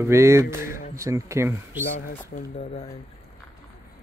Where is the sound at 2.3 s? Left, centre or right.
Left.